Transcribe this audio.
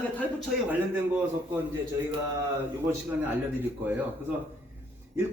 탈부착에 관련된 거 섞어 이제 저희가 이번 시간에 알려드릴 거예요. 그래서.